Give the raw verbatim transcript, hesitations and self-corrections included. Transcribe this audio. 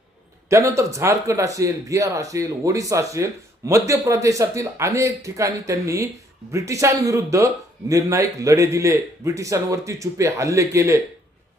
त्यानंतर झारखंड असेल, बिहार असेल, ओडिसा असेल, मध्य प्रदेशातील अनेक ठिकाणी त्यांनी ब्रिटिशांविरुद्ध निर्णायक लढे दिले, ब्रिटिशांवरती छुपे हल्ले केले.